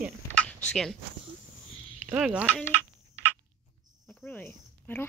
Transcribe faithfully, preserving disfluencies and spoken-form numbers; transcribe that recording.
Skin. Do I got any? Like, really? I don't.